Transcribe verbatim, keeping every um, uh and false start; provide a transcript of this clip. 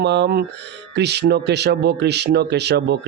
মাম Krishna Keshab Krishna Keshab.